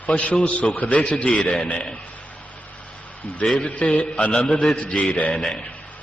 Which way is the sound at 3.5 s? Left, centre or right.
Left.